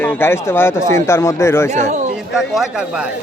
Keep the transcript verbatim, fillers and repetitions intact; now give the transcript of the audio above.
Guys তো ভাই তো চিন্তার মধ্যেই রয়েছে। চিন্তা কয় কাক ভাই।